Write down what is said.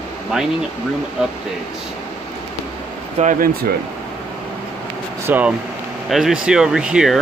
Mining room updates. Dive into it. So, as we see over here,